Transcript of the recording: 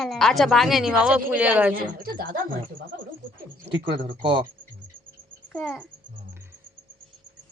আচ্ছা, ভাঙেনি বাবা, খুলে গেছে। ঠিক করে ধরো, ক। ক।